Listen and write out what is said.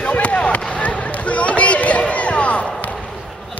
呼んでいいって。